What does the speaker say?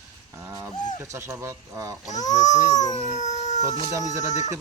ভুট্টা চাষাবাদ অনেক হয়েছে এবং তন্মধ্যে আমি যেটা দেখতে।